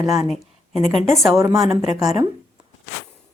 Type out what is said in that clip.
అని. ఎందుకంటే సౌరమానం ప్రకారం.